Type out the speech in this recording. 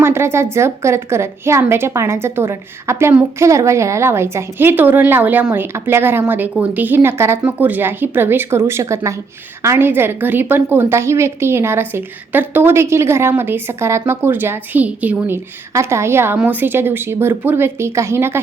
मंत्राचा जप करत करत हे आंब्याच्या पानांचं तोरण आपल्या मुख्य दरवाजाला लावायचं आहे. हे तोरण लावल्यामुळे आपल्या घरामध्ये कोणतीही नकारात्मक ऊर्जा ही प्रवेश करू शकत नाही आणि जर घरी पण कोणताही व्यक्ती येणार असेल तर तो देखील घरामध्ये सकारात्मक ऊर्जा ही घेऊन येईल. आता या अमावस्येच्या दिवशी भरपूर व्यक्ती काही ना काही.